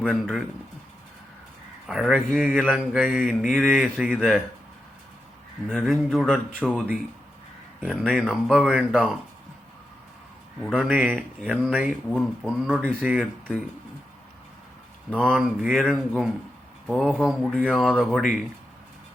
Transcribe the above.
வென்று அழகிய இலங்கையை நீரே செய்த நெருஞ்சுடர்ச் சோதி, என்னை நம்ப வேண்டாம். உடனே என்னை உன் பொன்னடி சேர்த்து நான் வேறெங்கும் போக முடியாதபடி.